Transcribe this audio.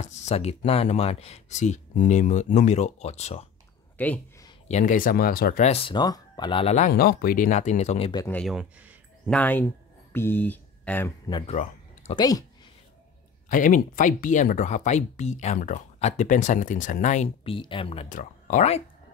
Sa gitna naman si numero 8. Okay? Yan guys sa mga swertres, no? Paalala lang, no? Pwede natin itong i-bet ngayong 9 p.m. na draw. Okay? I mean, 5 p.m. na draw, ha? 5 p.m. na draw. At depensa natin sa 9 p.m. na draw. Alright?